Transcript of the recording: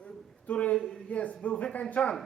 Który był wykańczany.